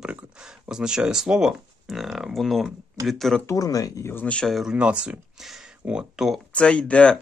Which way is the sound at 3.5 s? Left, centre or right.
Left.